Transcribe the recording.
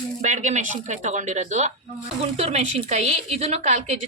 ಬ್ಯಾಡಗಿ ಮೆಣಸಿನ್ಕಾಯಿ ತಗೊಂಡಿರೋದು. ಗುಂಟೂರು ಮೆಣಸಿನ್ಕಾಯಿ, ಇದನ್ನು 1/4 ಕೆಜಿ.